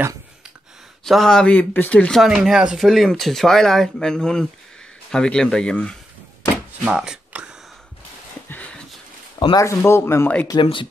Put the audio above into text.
Ja. Så har vi bestilt sådan en her, selvfølgelig til Twilight, men hun har vi glemt derhjemme. Smart. Opmærksom på, man må ikke glemme sit.